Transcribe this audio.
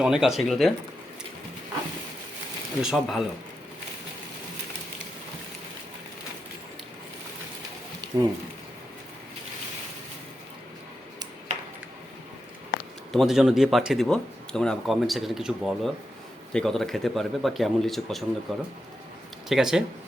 অনেক আছে এগুলোতে, এগুলো সব ভালো। তোমাদের জন্য দিয়ে পাঠিয়ে দিব। তোমরা কমেন্ট সেকশনে কিছু বলো যে কতটা খেতে পারবে বা কেমন লিচু পছন্দ করো, ঠিক আছে?